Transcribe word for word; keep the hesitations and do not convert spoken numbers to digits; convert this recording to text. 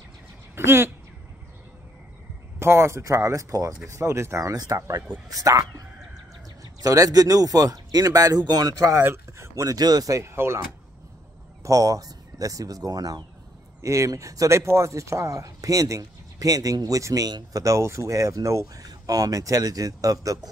Pause the trial. Let's pause this. Slow this down. Let's stop right quick. Stop. So that's good news for anybody who going to trial when the judge say, hold on. Pause. Let's see what's going on. You hear me? So they paused this trial pending, pending, which means for those who have no um intelligence of the